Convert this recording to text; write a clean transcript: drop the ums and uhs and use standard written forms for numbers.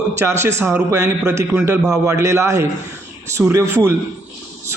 406 रुपयांनी प्रति क्विंटल भाव वाढलेला आहे. सूर्यफूल.